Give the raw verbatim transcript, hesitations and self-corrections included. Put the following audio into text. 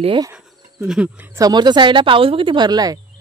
समोरच्या साईडला पाऊस बघ किती भरलाय.